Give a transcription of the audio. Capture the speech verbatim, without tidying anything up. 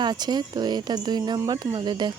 আছে। তো এটা দুই নম্বর তোমাদের দেখ।